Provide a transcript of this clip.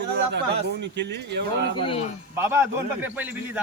बोवणी केली एवढं. बाबा, दोन बकरे पहिले बिली.